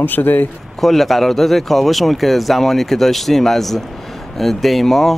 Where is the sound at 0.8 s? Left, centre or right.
Centre.